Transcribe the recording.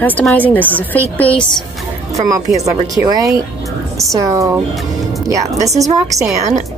Customizing. This is a fake base from LPS Lover QA. So yeah, this is Roxanne.